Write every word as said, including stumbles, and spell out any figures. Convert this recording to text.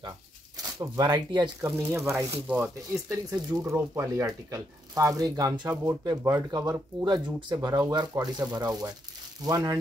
का। तो वैरायटी आज कम नहीं है, वैरायटी बहुत है। इस तरीके से जूट रोप वाली आर्टिकल, फैब्रिक गामछा बोर्ड पे बर्ड का वर्क पूरा जूट से भरा हुआ है और कॉडी से भरा हुआ है। वन।